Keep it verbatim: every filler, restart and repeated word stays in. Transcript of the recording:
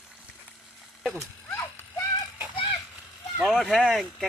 বড় ঠ্যাং।